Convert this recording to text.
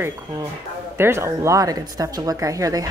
Very cool. There's a lot of good stuff to look at here. They